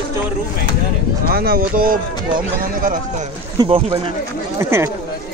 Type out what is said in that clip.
Store room है इधर। हाँ ना, वो तो बॉम्ब बनाने का रास्ता है। बॉम्ब बनाने।